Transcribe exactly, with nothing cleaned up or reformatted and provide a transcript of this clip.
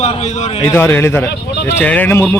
ಐದು ಆರು ಹೇಳಿದ್ದಾರೆ. ಎಷ್ಟು? ಎರಡು ಮೂರು ಮೂರು.